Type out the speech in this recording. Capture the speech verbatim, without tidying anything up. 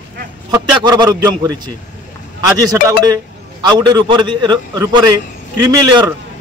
ହତ୍ୟା କରବାର ଉଦ୍ୟମ କରିଛି। ଆଜି ସେଟା ଗୋଟେ ଆଉ ଗୋଟେ ରୂପରେ ରୂପରେ କ୍ରିମିଲେୟର।